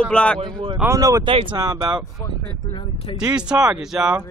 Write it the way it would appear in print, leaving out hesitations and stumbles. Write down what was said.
Block. I don't know what they talking about. These targets, y'all.